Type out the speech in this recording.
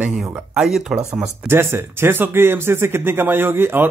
नहीं होगा। आइए थोड़ा समझते हैं। जैसे 600 की एमसी से कितनी कमाई होगी और